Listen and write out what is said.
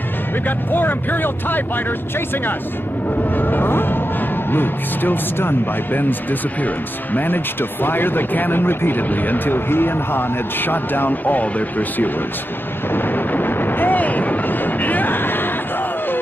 We've got 4 Imperial TIE fighters chasing us! Huh? Luke, still stunned by Ben's disappearance, managed to fire the cannon repeatedly until he and Han had shot down all their pursuers. Hey! Yeah!